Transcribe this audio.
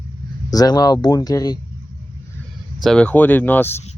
зерна в бункері. Це виходить у нас.